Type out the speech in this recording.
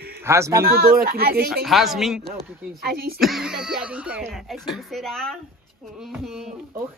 Rasmin. Tá com dor aqui no queixo. Rasmin. Não, o que que é isso? A gente tem muita piada interna. É tipo, será? Tipo, uhum.